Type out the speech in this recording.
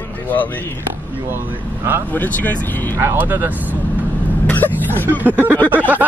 You all eat. You all eat. Huh? What did you guys eat? I ordered a soup.